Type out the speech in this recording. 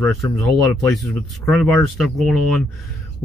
Restrooms, a whole lot of places with this coronavirus stuff going on.